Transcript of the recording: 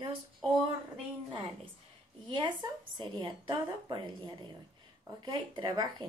Ordinales. Y eso sería todo por el día de hoy. ¿Ok? Trabajen.